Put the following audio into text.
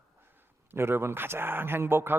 여러분, 가장 행복하고